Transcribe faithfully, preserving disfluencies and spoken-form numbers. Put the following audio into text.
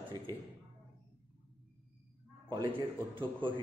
ছাত্রীকে কলেজের অধ্যক্ষ।